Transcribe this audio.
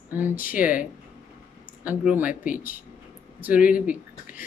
and share and grow my page. It will really be.